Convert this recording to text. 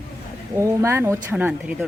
55,000원 드리도록.